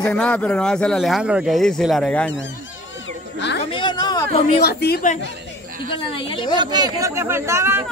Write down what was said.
Nada, pero no va a ser Alejandro porque ahí se la regaña. ¿Ah? Conmigo no, conmigo así, pues. Y con la Nayeli, lo que faltaba.